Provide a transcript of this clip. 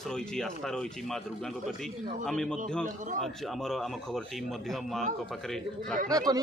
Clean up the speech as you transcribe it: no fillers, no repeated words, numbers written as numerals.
ରହିଛି, ଆସ୍ଥା ରହିଛି ମା ଦୁର୍ଗାଙ୍କ ପ୍ରତି। ଆମେ ମଧ୍ୟ ଆମର ଆମ ଖବର ଟିମ୍ ମଧ୍ୟ ମାଙ୍କ ପାଖରେ ପ୍ରାର୍ଥନା।